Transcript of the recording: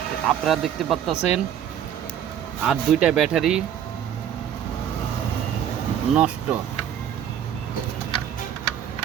আপনারা দেখতে পাচ্ছেন। আর দুইটা ব্যাটারি নষ্ট।